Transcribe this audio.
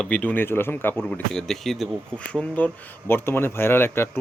Video নিয়ে চলে আসলাম কাপড় বিডি থেকে। দেখিয়ে দেবো খুব সুন্দর বর্তমানে ভাইরাল একটা।